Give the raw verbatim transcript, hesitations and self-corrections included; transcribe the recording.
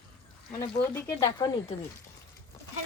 মানে বৌদিকে ডাকোনি তুমি।